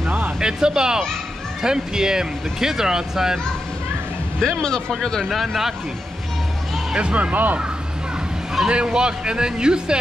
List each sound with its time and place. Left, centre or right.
0.4 s speech: centre
4.4 s speech: centre
5.3 s a man's voice: centre
7.0 s speech: right
8.6 s speech: right